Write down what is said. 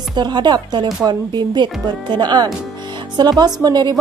Terhadap telefon bimbit berkenaan. Selepas menerima